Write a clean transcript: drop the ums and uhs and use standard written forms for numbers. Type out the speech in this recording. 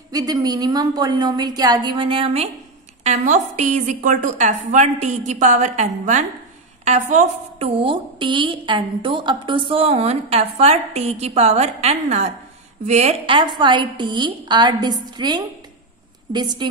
With minimum polynomial क्या given है हमें, m of t is equal to f1 t की power n1, f of 2 t n2 up to so on f r t की power nr, where f I t are distinct.